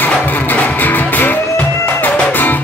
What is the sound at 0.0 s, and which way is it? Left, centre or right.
Music, left.